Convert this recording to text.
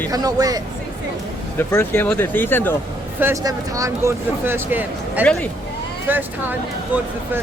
Cannot wait. The first game of the season, though. First ever time going to the first game ever. Really? First time going to the first.